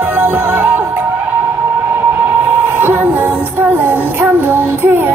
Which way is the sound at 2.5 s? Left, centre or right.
Right.